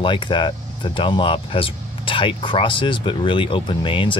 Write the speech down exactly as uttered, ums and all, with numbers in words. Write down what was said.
Like that the Dunlop has tight crosses but really open mains.